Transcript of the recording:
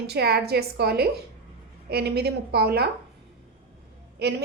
Inch add చేసుకోవాలి. 8 ముప్పావుల. 8.